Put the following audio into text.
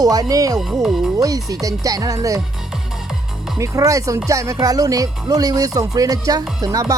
วยๆนี่โอ้โหสีใจใจเท่านั้นเลย มีใครสนใจไหมครับลูกนี้ลูกรีวิวส่งฟรีนะจ๊ะถึงหน้าบ้าน